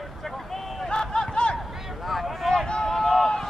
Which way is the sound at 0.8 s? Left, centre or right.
Left.